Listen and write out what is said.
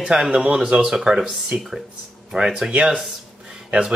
Time, the moon is also a card of secrets, right? So yes, as we